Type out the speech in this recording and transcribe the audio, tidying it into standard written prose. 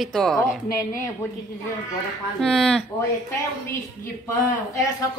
Vitória. Ó, neném, eu vou te dizer agora, falou. Olha, até o misto de pão, era só.